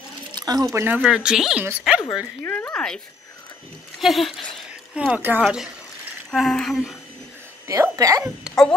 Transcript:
I hope another James, Edward, you're alive. Oh God. Bill, Ben,